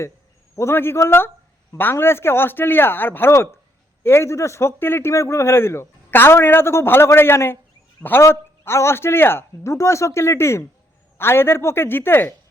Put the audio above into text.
প্রথমে কি করলো, বাংলাদেশকে অস্ট্রেলিয়া আর ভারত এই দুটো শক্তিশালী টিমের গ্রুপে ফেলে দিল। কারণ এরা তো খুব ভালো করেই জানে ভারত আর অস্ট্রেলিয়া দুটোই শক্তিশালী টিম, আর এদের পক্ষে জিতে।